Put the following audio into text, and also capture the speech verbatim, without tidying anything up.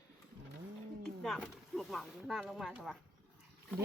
กินน้ำหมกหมักน้ำลงมาใช่ปะ